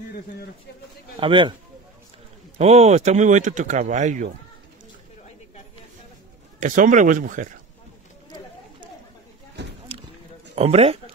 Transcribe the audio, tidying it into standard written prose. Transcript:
A ver. Oh, está muy bonito tu caballo. ¿Es hombre o es mujer? ¿Hombre?